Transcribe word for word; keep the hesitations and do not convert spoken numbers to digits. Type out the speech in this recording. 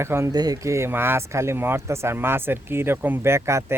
এখন দেখি কি মাছ খালি মরতেছে, আর মাছের কি রকম বেকাতে।